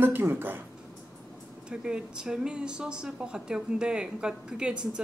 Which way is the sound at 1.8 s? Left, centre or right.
Centre.